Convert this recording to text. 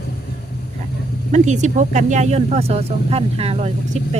ค่ะวันที่ 16 กันยายน พศ 2568